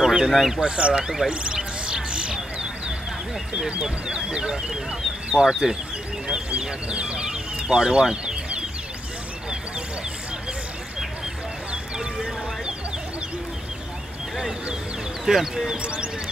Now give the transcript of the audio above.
49. 40. 41. 10.